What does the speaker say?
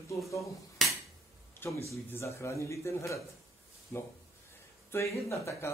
To. Čo myslíte, zachránili ten hrad? No, to je jedna taká.